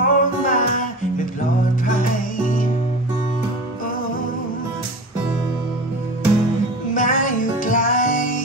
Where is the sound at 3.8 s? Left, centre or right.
Left.